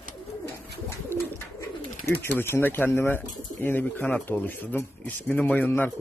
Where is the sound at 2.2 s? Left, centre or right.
Left.